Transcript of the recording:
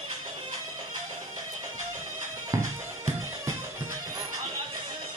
(no speech)